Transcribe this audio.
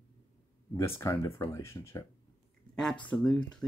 this kind of relationship. Absolutely.